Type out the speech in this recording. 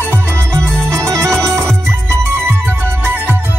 (no speech)